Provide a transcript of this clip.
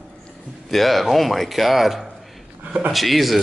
Yeah. Oh my God. Jesus.